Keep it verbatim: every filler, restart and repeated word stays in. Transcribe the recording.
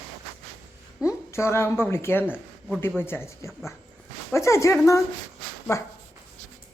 ഉം, ചോറാകുമ്പോൾ വിളിക്കാന്ന്. കുട്ടി പോയി ചാച്ചിക്കാം. വാ, പോയി ചാച്ചി കിടന്നോ, വാ.